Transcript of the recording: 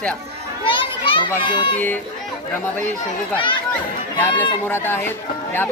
त्या सौभाग्यवती रमाबाई शेगोकार ह्या आपल्या समोर आता आहेत. ह्या.